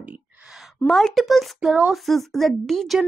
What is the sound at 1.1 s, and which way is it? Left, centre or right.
Speech, centre.